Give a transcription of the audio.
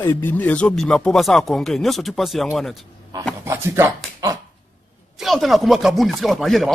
Ebimi, ezobima mpo basala congrès nyonso tu mpasi yango wana te. Ah, papa, tika. Ah. Tika otanga kombo Kabundi, tika bato mayele.